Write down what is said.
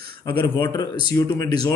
अगर water CO2 में dissolve.